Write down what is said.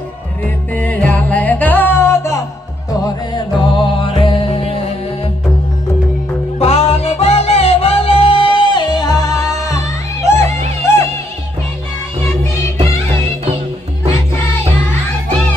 रीते आले दादा तोरे लोरे बाल बाले बाले।